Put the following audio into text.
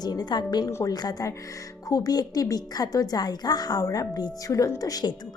জেনে থাকবেন কলকাতার খুবই একটি বিখ্যাত জায়গা হাওড়া ব্রিজ, ঝুলন্ত সেতু।